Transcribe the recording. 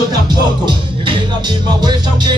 Tampoco. Es la misma huella aunque.